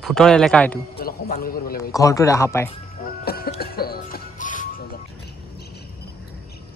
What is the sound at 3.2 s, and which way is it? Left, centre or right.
Music, left.